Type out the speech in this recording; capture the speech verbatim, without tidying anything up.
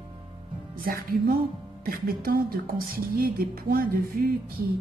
arguments permettant de concilier des points de vue qui